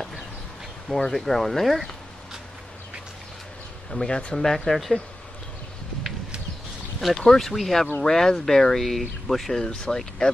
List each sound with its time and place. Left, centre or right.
0.8 s speech: centre
3.9 s speech: centre
4.4 s speech: centre
7.0 s speech: centre